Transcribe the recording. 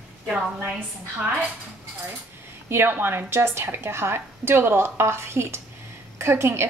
Get all nice and hot. Sorry. You don't want to just have it get hot. Do a little off-heat cooking.